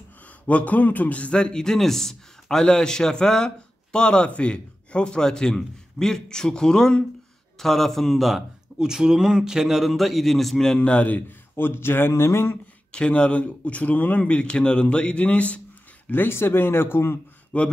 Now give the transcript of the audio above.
Ve kuntum, sizler idiniz, ala şefa tarafi hufretin, bir çukurun tarafında, uçurumun kenarında idiniz, minennari, o cehennemin kenarı, uçurumunun bir kenarında idiniz. Leyse beynekum ve